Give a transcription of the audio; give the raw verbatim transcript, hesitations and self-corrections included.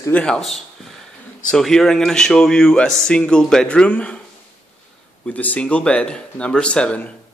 To the house. So here I'm gonna show you a single bedroom with a single bed, number seven.